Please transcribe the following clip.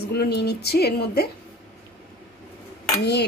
গুলো নিয়ে নিচ্ছি এর মধ্যে নিয়ে।